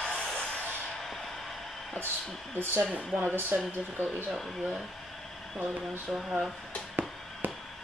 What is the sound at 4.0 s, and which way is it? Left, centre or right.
Speech, right.